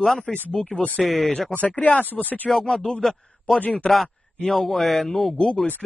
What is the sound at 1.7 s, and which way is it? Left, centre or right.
Speech, left.